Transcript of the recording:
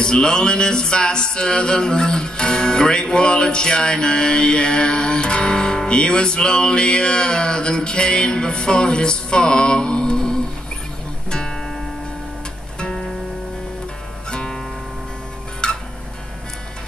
His loneliness vaster than the Great Wall of China, yeah. He was lonelier than Cain before his fall.